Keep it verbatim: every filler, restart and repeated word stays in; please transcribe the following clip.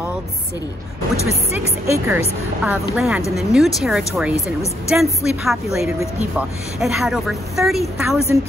Walled City, which was six acres of land in the new territories, and it was densely populated with people. It had over thirty thousand